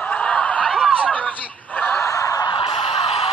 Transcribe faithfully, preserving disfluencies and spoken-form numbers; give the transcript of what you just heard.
Whoopsie doozy.